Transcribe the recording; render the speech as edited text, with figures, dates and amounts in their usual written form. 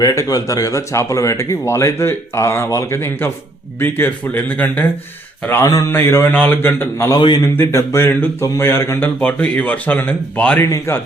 వేటకు వెళ్తారు కదా, చేపల వేటకి, వాళ్ళకైతే ఇంకా బీ కేర్ఫుల్. ఎందుకంటే రానున్న 24 గంటలు, 48, 72, 96 గంటల పాటు ఈ వర్షాలు అనేది భారీ ఇంకా.